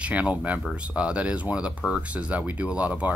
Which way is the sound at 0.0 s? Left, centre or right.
Centre.